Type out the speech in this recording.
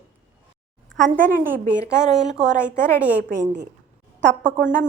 అంతేనండి, బీరకాయ రొయ్యల కూర అయితే రెడీ అయిపోయింది. తప్పకుండా.